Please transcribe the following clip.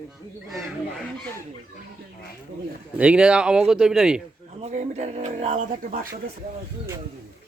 এইখানে আমাকে তো মিটারি। আমাকে মিটার আলাদা একটা বাক্স।